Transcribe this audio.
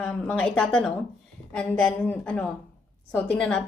Mga itatanong. And then, ano, so tingnan natin.